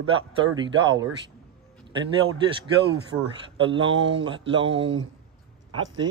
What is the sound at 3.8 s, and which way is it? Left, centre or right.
Speech, right.